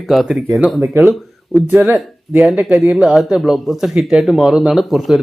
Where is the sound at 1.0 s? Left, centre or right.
Right.